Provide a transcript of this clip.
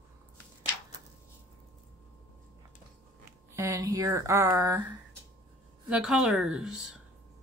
And here are the colors.